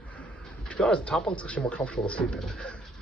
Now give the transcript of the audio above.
To be honest, the top bunk's actually more comfortable to sleep in.